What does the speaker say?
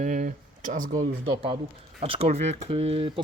Czas go już dopadł, aczkolwiek.